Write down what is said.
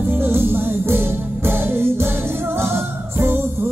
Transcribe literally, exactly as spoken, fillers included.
My day, let it, let it roll.